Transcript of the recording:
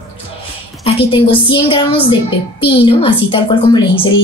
Aquí tengo 100 gramos de pepino, así tal cual como les hice.